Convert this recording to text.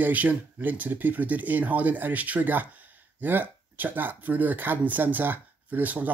Linked to the people who did Ian Harding, Ellis Trigger. Yeah, check that through the Cadden Centre for this one's.